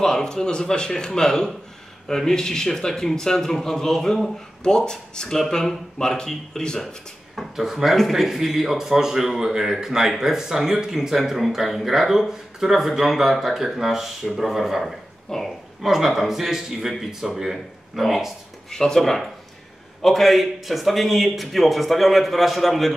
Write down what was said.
Browaru, który nazywa się Chmel. Mieści się w takim centrum handlowym pod sklepem marki Reserved. To Chmel w tej chwili otworzył knajpę w samiutkim centrum Kaliningradu, która wygląda tak jak nabrowar Warmia. O, Można tam zjeść i wypić sobie na miejscu. Szacunek. Dobra. Okej, przedstawieni, piwo przedstawione, to teraz siadamy do.